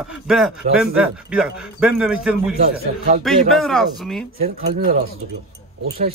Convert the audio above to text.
Ben bir dakika. Ben demek istedim buydu işte. Peki ben rahatsız mıyım? Senin kalbinde rahatsızlık yok. Olsa.